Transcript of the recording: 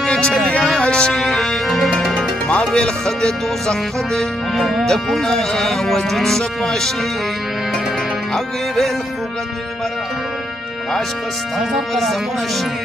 چلیا شي. ما ویل ښه دی دوزخ ښه دی د ګناه وجود صفا شي. هغې ویل خوږه دلبره کاش که ستا عمر زما شي.